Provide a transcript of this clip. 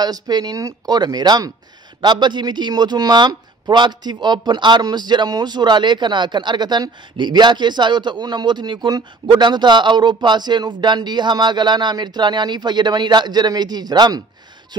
Ispeeniin qoodameera. Dhaabbati miti mootummaa Proactive Open Arms jedhamu suuraalee kana kan argatan Liibiyaa keessaa yoo ta'u, namootni kun godaantota Awurooppaa seenuuf daandii hamaa galaana Meeditiraaniyaanii fayyadamanidha jedhameetii jira.